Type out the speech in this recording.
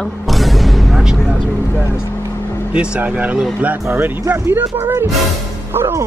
Actually, that's really fast. This side got a little black already. You got beat up already? Hold on.